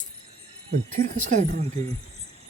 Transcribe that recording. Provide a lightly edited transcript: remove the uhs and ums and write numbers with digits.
पण थिर कसं काय ड्रोन ते?